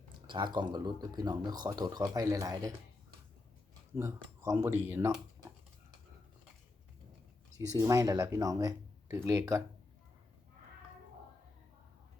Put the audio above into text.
ขากล้องก็หลุดเด้อพี่น้องเด้อขอโทษขออภัยหลายๆเด้อ เนาะของบ่ดีเนาะ สิซื้อใหม่แล้วล่ะพี่น้องเอ้ยถูกเลขก่อน